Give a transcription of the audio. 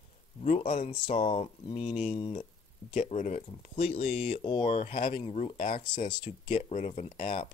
Root uninstall meaning get rid of it completely, or having root access to get rid of an app.